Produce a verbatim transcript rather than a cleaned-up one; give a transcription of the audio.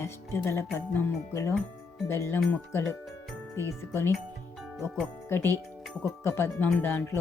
అష్టదళ పద్మం ముగ్గులో బెల్లం ముక్కలు తీసుకొని ఒక్కొక్కటి ఒక్కొక్క పద్మం దాంట్లో.